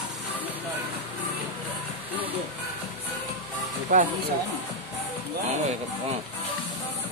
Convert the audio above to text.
Pas.